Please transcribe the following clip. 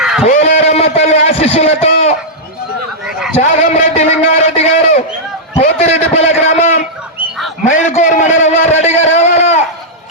పోలేరమ్మ తల్లి ఆశీస్సులతో చాగంరెడ్డి లింగారెడ్డి గారు, పోతిరెడ్డిపల్లె గ్రామం, మైదుకూరు మండలం వారు రెడీగా రావాలా?